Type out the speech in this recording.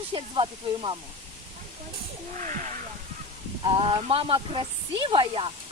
Як звати твою маму? А, мама красивая.